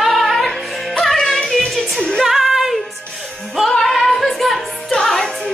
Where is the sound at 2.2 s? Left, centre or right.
Centre.